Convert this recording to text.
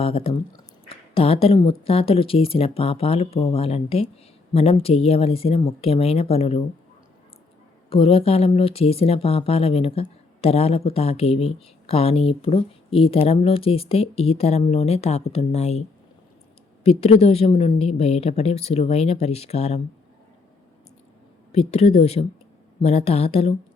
స్వాగతం. తాతలు ముత్తాతలు చేసిన పాపాలు పోవాలంటే మనం చెయ్యవలసిన ముఖ్యమైన పనులు. పూర్వకాలంలో చేసిన పాపాల వెనుక తరాలకు తాకేవి. కానీ ఇప్పుడు ఈ తరంలో చేస్తే ఈ తరంలోనే తాకుతున్నాయి. పితృదోషము నుండి బయటపడే సులువైన పరిష్కారం. పితృదోషం మన తాతలు.